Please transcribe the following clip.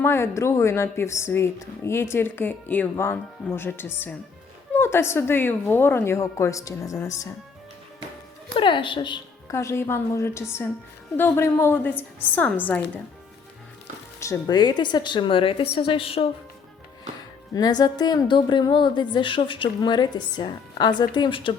Немає другої на півсвіту, є тільки Іван мужичий син. Ну, та сюди і ворон його кості не занесе. Брешеш, каже Іван мужичий син, добрий молодець сам зайде. Чи битися, чи миритися зайшов? Не за тим добрий молодець зайшов, щоб миритися, а за тим, щоб